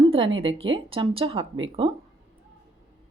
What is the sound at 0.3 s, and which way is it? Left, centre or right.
Speech, right.